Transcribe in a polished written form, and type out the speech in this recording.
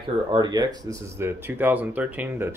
RDX. This is the 2013 to